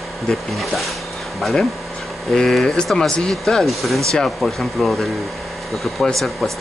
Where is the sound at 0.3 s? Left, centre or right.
Centre.